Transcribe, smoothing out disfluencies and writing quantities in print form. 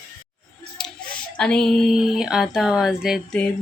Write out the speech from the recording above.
आणि आता वाजले ते.